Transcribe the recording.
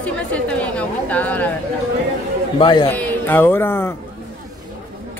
Sí me siento bien agüitada, la verdad. Vaya, ahora.